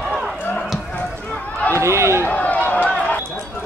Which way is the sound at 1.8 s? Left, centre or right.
Right.